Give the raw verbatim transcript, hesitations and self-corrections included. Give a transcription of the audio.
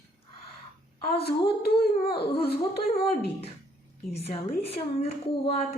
А зготуймо, зготуймо обід. І взялися міркувати.